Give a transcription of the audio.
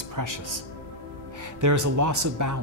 Precious. There is a loss of balance.